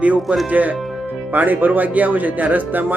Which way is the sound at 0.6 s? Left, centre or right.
Right.